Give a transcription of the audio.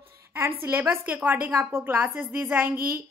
And syllabus के according आपको classes दी जाएंगी।